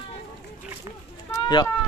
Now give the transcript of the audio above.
Yuk.